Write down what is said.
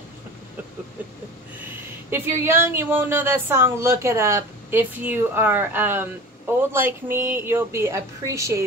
If you're young, you won't know that song. Look it up. If you are old like me, you'll be appreciating.